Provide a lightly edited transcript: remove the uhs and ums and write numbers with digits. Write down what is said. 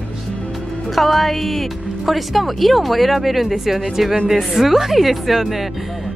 かわいい。これしかも色も選べるんですよね、自分で。すごいですよね。